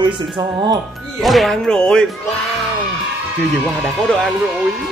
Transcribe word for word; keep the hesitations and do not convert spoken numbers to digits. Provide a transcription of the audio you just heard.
Xịn sò, có đồ ăn rồi. Wow, chưa gì qua đã có đồ ăn rồi.